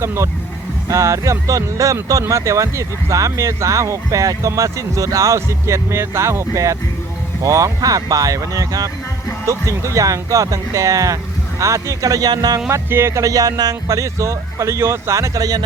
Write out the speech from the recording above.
กำหนด เริ่มต้นมาแต่วันที่ 13 เมษายน 68 ก็มาสิ้นสุดเอา 17 เมษายน 68 ของภาคบ่ายวันนี้ครับ ทุกสิ่งทุกอย่างก็ตั้งแต่อาทิกัลยาณัง มัชเชกัลยาณัง ปริโยสานกัลยาณ